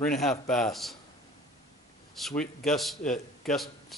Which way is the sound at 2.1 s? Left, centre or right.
Centre.